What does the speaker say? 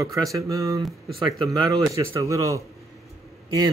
Crescent moon. It's like the metal is just a little in.